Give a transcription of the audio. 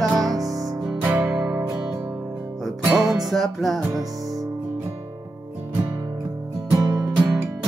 Place, reprendre sa place.